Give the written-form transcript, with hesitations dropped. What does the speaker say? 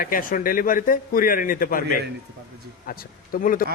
Cash on ডেলিভারিতে কুরিয়ারে নিতে পারবে। কুরিয়ারে নিতে পারবে, জি। আচ্ছা, তো মূলত।